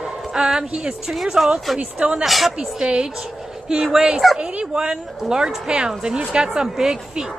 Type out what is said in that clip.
He is 2 years old, so he's still in that puppy stage. He weighs 81 large pounds, and he's got some big feet.